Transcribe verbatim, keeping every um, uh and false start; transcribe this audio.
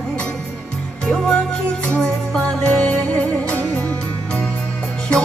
叫我去找别个。